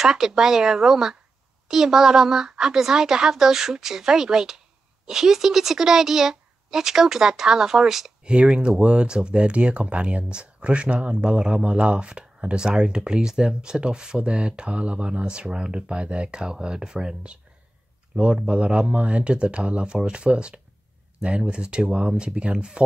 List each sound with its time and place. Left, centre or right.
0.0 s a woman's voice: centre
8.2 s speech: right